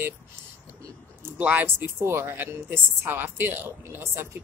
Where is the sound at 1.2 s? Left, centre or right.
Right.